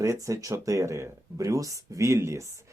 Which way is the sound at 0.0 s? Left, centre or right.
Right.